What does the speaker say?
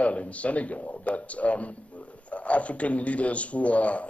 In Senegal, that African leaders who are